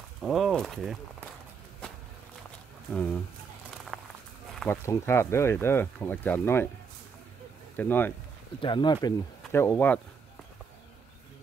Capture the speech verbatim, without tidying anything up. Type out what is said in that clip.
โอเค เออ วัดธงธาตุเด้อเด้อของอาจารย์น้อย อาจารย์น้อยอาจารย์น้อยเป็นเจ้าอาวาส